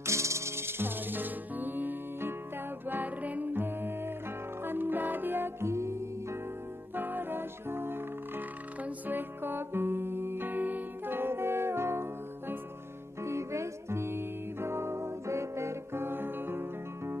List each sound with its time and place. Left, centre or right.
0.0 s music: right
7.0 s music: right